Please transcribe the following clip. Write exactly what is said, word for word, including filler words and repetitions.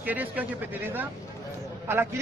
Ευκαιρίες και όχι επί τη ρίδα, αλλά κυρίως.